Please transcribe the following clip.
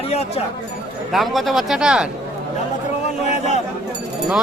দাম কত বাচ্চাটার? 9,000।